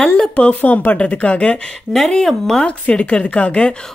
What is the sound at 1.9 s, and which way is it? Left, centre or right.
Speech, centre.